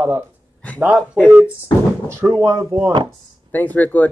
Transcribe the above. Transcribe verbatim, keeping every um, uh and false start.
Product. Not plates, true one of ones. Thanks, Rickwood.